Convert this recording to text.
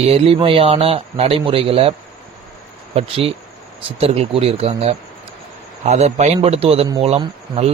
எளிமையான நடைமுறைகளை பற்றி சித்தர்கள் கூறியிருக்காங்க. அதை பயன்படுத்துவதன் மூலம் நல்ல.